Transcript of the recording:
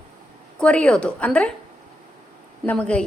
ಕೊರೆಯೋದು ಅಂದ್ರೆ ನಮಗೆ.